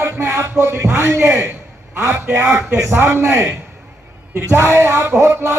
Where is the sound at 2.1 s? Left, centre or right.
Right.